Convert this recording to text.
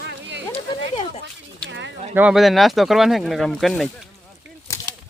તમારે બધા નાસ્તો કરવાનો કે આમ કરી નાખ.